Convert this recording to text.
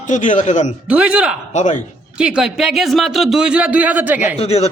মাত্র 2000 টাকা দেন। দুই জোড়া? হ্যাঁ ভাই। কি কয়, প্যাকেজ মাত্র দুই জোড়া 2000 টাকায়? মাত্র 2000।